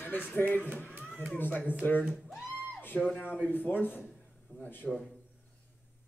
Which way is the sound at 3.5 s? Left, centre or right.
Left.